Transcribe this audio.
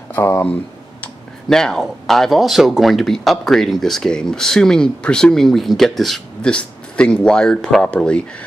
Now, I've also going to be upgrading this game, presuming we can get this thing wired properly.